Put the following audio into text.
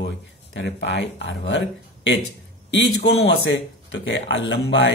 હોય ત્યારે પાઈ આર વર્ગ એચ. ઈ જ કોનું હશે? તો કે આ લંબાઈ.